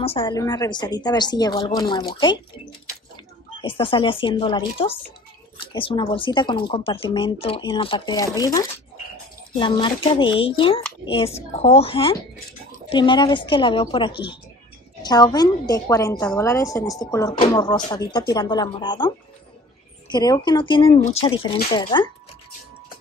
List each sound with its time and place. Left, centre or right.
0.0 s a woman's voice: centre
3.6 s a woman's voice: centre